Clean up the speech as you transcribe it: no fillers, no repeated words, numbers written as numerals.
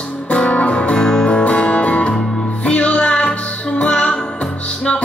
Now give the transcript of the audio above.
You feel like someone snuck.